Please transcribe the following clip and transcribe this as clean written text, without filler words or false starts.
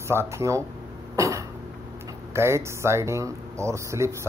साथियों, catch siding और slip.